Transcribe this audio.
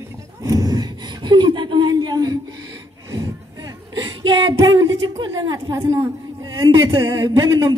ምን ይጠቅማል? ያው የአዳምን ልጅ እኮ ለማጥፋት ነው። እንዴት በምን ነው?